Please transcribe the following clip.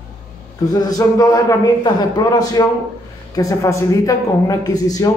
Entonces esas son dos herramientas de exploración que se facilitan con una adquisición.